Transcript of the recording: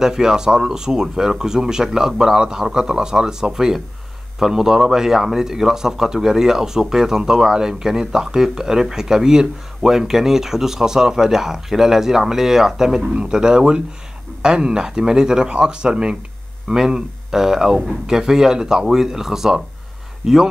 في أسعار الأصول، فيركزون بشكل أكبر على تحركات الأسعار الصافية. فالمضاربة هي عملية إجراء صفقة تجارية أو سوقية تنطوي على إمكانية تحقيق ربح كبير وإمكانية حدوث خسارة فادحة. خلال هذه العملية يعتمد المتداول أن احتمالية الربح أكثر من أو كافية لتعويض الخسارة.